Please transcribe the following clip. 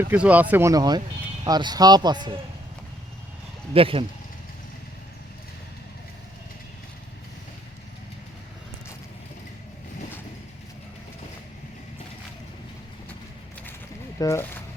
কিছু আছে মনে হয়, আর সাপ আছে দেখেন। এটা।